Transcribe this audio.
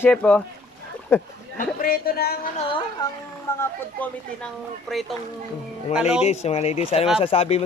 Chef, oh. Nagprito na ang ano, ang mga food committee ng pritong Mga ladies, ano masasabi mo?